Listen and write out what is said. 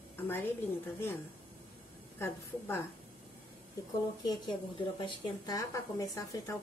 Amarelinho, tá vendo? Por causa do fubá. E coloquei aqui a gordura para esquentar, para começar a fritar o